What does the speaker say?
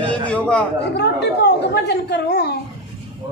लिए भी होगा। एक रोटी पाऊं तो भजन करूं।